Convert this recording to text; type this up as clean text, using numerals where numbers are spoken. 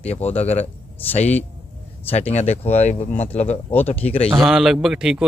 है पौधा अगर सही सेटिंग है, देखो मतलब वो तो ठीक रही है। हाँ, लगभग ठीक।